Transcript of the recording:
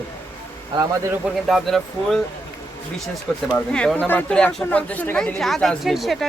আর আমাদের উপর কিন্তু আপনারা ফুল বিশ্বাস করতে পারবেন, কারণ মাত্র 150 টাকা ডেলিভারি চার্জ নিব। সেটা।